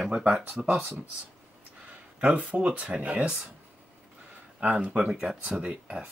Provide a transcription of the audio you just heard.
And we're back to the buttons. Go forward 10 years, and when we get to the